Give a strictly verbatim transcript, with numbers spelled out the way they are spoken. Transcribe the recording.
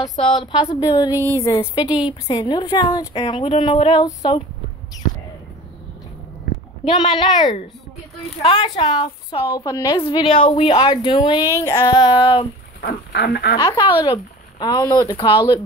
So the possibilities is fifty percent noodle challenge, and we don't know what else, so get on my nerves. Alright, y'all. So for the next video, we are doing, um, I'm, I'm, I'm. I call it a, I don't know what to call it.